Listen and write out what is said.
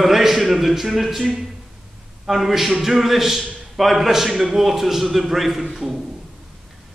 Revelation of the Trinity, and we shall do this by blessing the waters of the Brayford Pool.